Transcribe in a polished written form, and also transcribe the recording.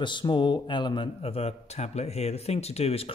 A small element of a tablet here. The thing to do is